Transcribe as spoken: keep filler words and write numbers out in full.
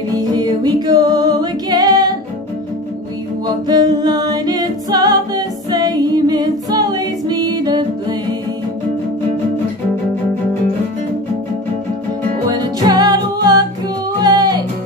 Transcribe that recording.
Here we go again. We walk the line, it's all the same, it's always me to blame. When I try to walk away,